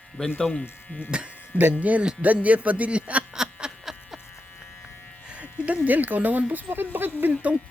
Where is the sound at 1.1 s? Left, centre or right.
Right.